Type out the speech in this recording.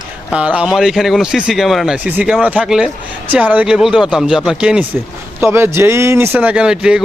আর আমার এখানে কোনো সিসি ক্যামেরা নাই। সিসি ক্যামেরা থাকলে চেহারা দেখলে বলতে পারতাম যে আপনার কে নিছে। তবে যেই নিছে না কেন এই ট্রে।